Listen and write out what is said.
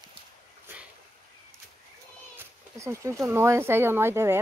Esos chuchos, no, en serio, no hay de ver.